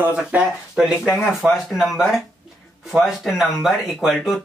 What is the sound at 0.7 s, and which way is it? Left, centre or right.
Speech, centre.